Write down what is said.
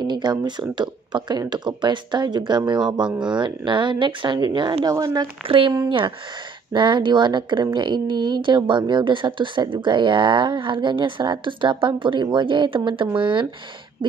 Ini gamis untuk pakai untuk ke pesta juga mewah banget. Nah, next selanjutnya ada warna krimnya. Nah, di warna krimnya ini jilbabnya udah satu set juga ya. Harganya 180.000 aja ya teman-teman.